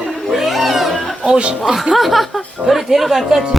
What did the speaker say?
어우, 씨. 별이 데려갈까?